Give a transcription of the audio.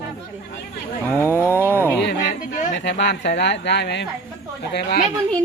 โอ้ นี่แม่ไทยบ้านใส่ได้ไหมแม่ไทยบ้าน แม่บุญถิน